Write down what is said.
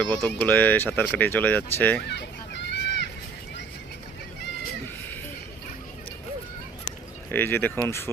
বতকগুলো সাঁতার কাটিয়ে চলে যাচ্ছে। এই যে দেখুন।